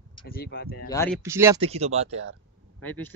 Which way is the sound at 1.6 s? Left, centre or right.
Centre.